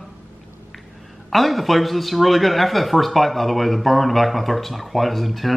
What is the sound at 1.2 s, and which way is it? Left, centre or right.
A man's voice, centre.